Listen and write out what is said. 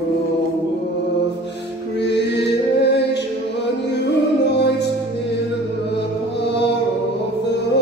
Worth. Creation unites in the power of the